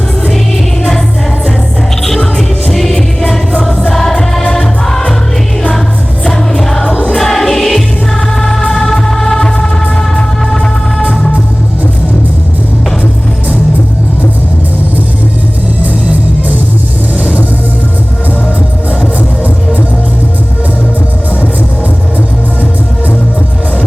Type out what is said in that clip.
Зустріне, серце серцю відчине, кобзарева родина, це моя Україна.